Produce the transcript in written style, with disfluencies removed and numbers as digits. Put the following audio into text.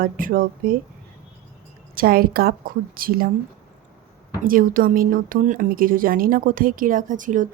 ওয়ার্ড্রবে চায়ের কাপ খুঁজছিলাম। যেহেতু আমি নতুন, আমি কিছু জানি না কোথায় কী রাখা ছিল।